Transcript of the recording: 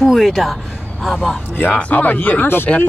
Da. Aber ja, aber hier, ich glaube, er hat